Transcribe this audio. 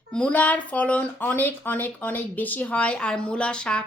মূলার ফলন অনেক অনেক অনেক বেশি হয় আর মূলা শাক।